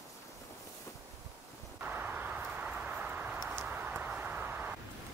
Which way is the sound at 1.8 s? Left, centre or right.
Right.